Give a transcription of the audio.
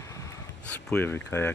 Spływy.